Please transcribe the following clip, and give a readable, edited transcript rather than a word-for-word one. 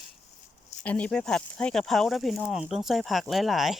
อันนี้ไปผัดใส่กะเพราเด้อพี่น้อง ต้องใส่ผักหลายๆ